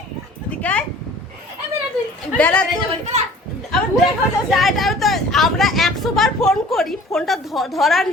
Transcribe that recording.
এদিকে আয়। বেড়া তুই। আবার দেখো তো যায় তো আমরা 100 বার ফোন করি, ফোনটা ধরার।